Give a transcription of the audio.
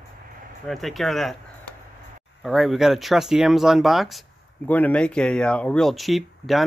We're gonna take care of that. All right, we've got a trusty Amazon box. I'm going to make a real cheap